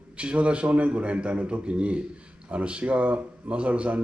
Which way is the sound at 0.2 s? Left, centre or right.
Right.